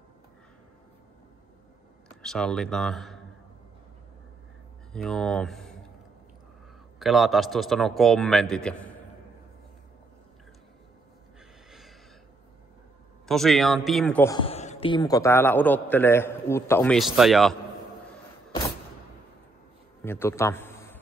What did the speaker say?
Sallitaan. Joo. Kelataan tuosta nuo kommentit. Ja tosiaan Timco täällä odottelee uutta omistajaa. Ja.